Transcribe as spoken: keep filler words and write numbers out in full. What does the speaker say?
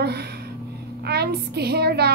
I'm scared.